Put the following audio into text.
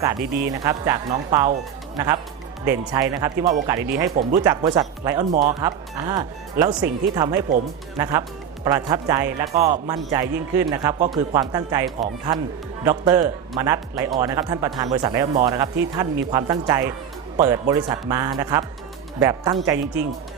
กาสดีๆนะครับจากน้องเปานะครับเด่นชัยนะครับที่มอบโอกาสดีๆให้ผมรู้จักบริษัทไลออนมอลล์ครับ แล้วสิ่งที่ทำให้ผมนะครับประทับใจและก็มั่นใจยิ่งขึ้นนะครับก็คือความตั้งใจของท่านดรมนัสไลออนนะครับท่านประธานบริษัทไลออนมอลล์นะครับที่ท่านมีความตั้งใจเปิดบริษัทมานะครับแบบตั้งใจจริง ๆ